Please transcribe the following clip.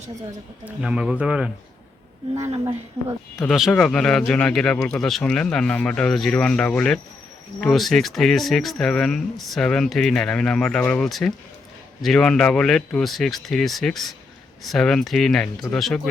যোগাযোগ করতে পারবে। নাম্বার বলতে পারেন? না, নাম্বার। তো দর্শক, আপনারা জোনাকির আপুর কথা শুনলেন। তার নাম্বারটা হচ্ছে 01882636773 9। আমি নাম্বারটা আবার বলছি, 01882636739। তো দর্শক।